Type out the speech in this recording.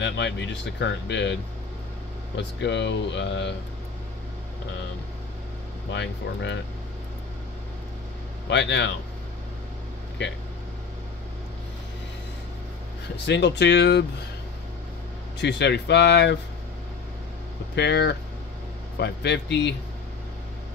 That might be just the current bid. Let's go buying format. Buy it now. Okay. Single tube, 275. The pair, 550.